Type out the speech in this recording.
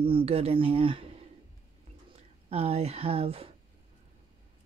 Good in here. I have.